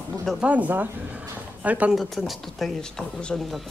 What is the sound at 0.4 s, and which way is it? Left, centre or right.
Speech, centre.